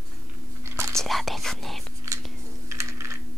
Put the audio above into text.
こちらですね。